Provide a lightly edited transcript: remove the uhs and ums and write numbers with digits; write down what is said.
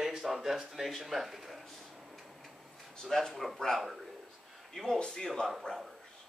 Based on destination MAC address. So that's what a brouter is. You won't see a lot of brouters.